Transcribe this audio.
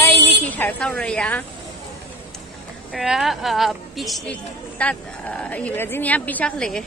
Ini khi shar sāra ya. Ra, beach li ta, hiwui azing ya beach akha lei.